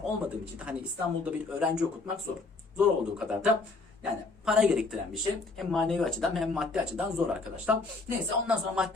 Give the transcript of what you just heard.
Olmadığım için de hani İstanbul'da bir öğrenci okutmak zor. Zor olduğu kadar da yani para gerektiren bir şey. Hem manevi açıdan hem maddi açıdan zor arkadaşlar. Neyse, ondan sonra maddi